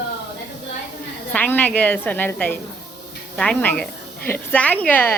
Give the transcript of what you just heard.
सांग ना ग सोनल ताई, सांग ना ग, सांग ग.